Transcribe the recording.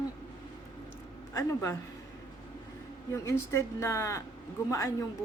Ano ba? Yung instead na gumaan yung